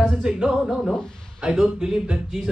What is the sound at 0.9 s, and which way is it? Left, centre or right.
Speech, centre.